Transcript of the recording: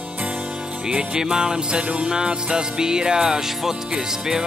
Je ti málem 17 a sbíráš fotky zpěváků.